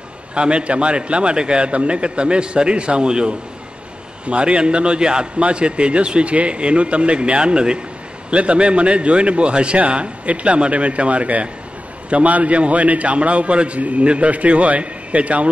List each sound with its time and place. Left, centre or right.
0.3 s a man's voice: right